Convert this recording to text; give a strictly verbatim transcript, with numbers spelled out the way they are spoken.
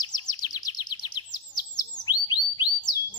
(no speech)